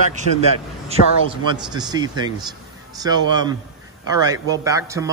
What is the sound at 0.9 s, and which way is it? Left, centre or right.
A man's voice, centre.